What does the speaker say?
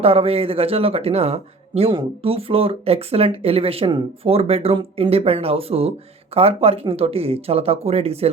165 గజాల్లో కట్టిన new 2 floor excellent elevation 4 bedroom independent house car parking తోటి చాలా తక్కువ రేటుకి సేల్.